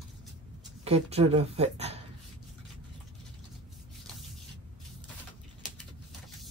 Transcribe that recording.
Get rid of it.